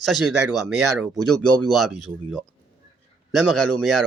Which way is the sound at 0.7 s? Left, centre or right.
Right.